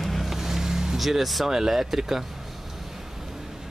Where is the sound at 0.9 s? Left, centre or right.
Centre.